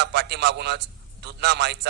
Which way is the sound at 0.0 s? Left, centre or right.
Right.